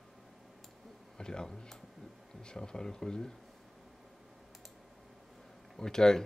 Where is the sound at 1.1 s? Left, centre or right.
Centre.